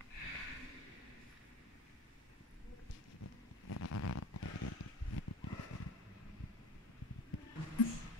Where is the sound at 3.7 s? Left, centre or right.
Left.